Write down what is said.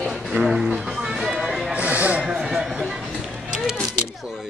He employed.